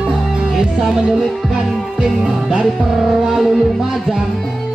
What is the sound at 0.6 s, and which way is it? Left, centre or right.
Music, centre.